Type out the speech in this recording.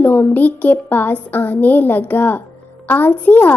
लोमड़ी के पास आने लगा। आलसी।